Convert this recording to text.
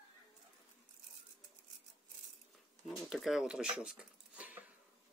Ну, вот такая вот расческа.